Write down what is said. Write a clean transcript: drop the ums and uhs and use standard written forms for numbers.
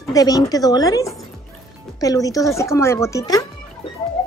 De $20. Peluditos así como de botita.